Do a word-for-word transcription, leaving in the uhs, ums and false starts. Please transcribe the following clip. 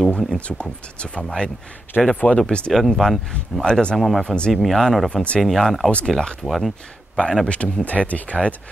In Zukunft zu vermeiden. Stell dir vor, du bist irgendwann im Alter, sagen wir mal, von sieben Jahren oder von zehn Jahren ausgelacht worden bei einer bestimmten Tätigkeit.